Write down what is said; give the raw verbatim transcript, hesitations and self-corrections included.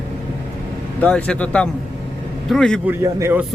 Далі то там другі бур'яни.